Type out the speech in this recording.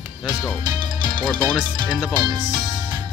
Let's go. Or bonus in the bonus.